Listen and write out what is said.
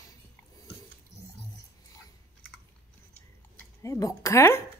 भुक्खड़।